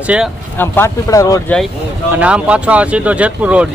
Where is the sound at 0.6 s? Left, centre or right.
Centre.